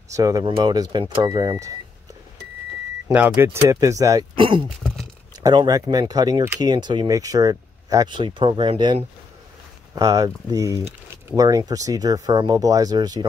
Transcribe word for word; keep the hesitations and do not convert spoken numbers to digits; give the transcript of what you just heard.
So the remote has been programmed. Now, a good tip is that I don't recommend cutting your key until you make sure it actually programmed in. Uh, the learning procedure for immobilizers, you don't.